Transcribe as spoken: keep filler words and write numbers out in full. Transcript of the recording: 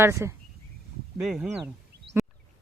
છે. બે હૈયારું.